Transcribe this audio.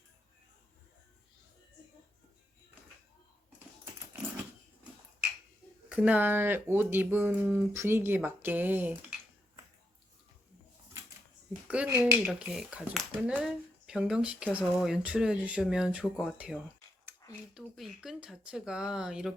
그날 옷 입은 분위기에 맞게 이 끈을 이렇게 가죽 끈을 변경시켜서 연출해 주시면 좋을 것 같아요. 또 이 끈 자체가 이렇게.